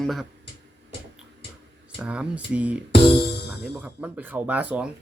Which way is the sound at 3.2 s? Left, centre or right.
Left.